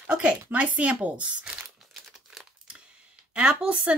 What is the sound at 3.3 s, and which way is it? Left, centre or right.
Speech, centre.